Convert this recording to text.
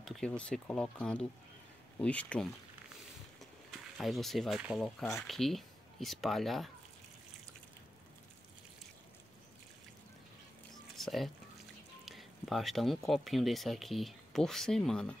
Do que você colocando o estrume. Aí você vai colocar aqui, espalhar, certo? Basta um copinho desse aqui por semana.